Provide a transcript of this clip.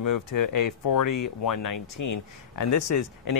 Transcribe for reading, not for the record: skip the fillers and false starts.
Move to a 41.19, and this is an